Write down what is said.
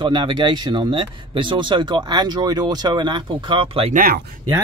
Got navigation on there, but it's also got Android Auto and Apple CarPlay. Now, the